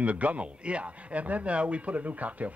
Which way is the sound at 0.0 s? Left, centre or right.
Right.